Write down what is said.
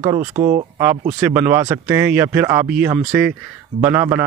कर उसको आप उससे बनवा सकते हैं, या फिर आप ये हमसे बना।